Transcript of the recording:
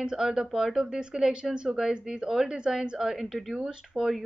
Are the part of this collection. So guys, these all designs are introduced for you.